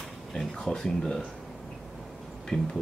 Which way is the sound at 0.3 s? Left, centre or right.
Centre.